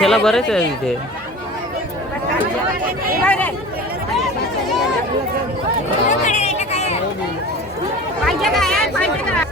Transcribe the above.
त्याला बरेच आहे इथे. पाहिजे काय? पाहिजे का?